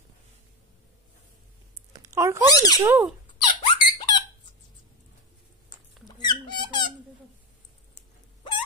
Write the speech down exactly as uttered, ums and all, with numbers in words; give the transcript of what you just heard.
और खाओ तो।